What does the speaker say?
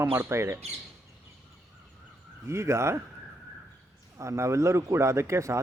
ಮಾಡ್ತಾಯಿದೆ. ಈಗ ನಾವೆಲ್ಲರೂ ಕೂಡ ಅದಕ್ಕೆ.